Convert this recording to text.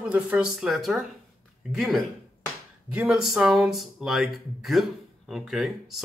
With the first letter, Gimel. Gimel sounds like G, okay?